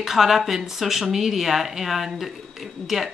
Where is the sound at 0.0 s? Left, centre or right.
Centre.